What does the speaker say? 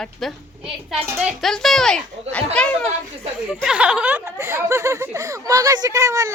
वाटतं. चालतंय बाई. आणि काय मग अशी काय म्हणलं?